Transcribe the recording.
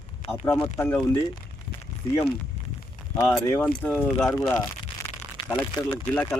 అప్రమత్తంగా ఉంది. సీఎం రేవంత్ గారు కూడా కలెక్టర్లకు, జిల్లా.